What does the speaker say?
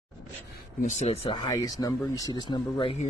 You can set it to the highest number. You see this number right here?